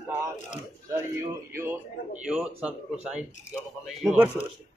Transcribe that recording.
Sir, यो सबको sign गर्नुपर्ने। म गर्छु।